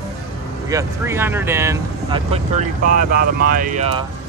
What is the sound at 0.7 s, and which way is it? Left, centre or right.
Speech, centre.